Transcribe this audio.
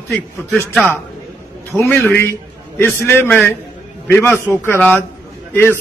प्रतिष्ठा धूमिल हुई, इसलिए मैं बेबस होकर आज ये।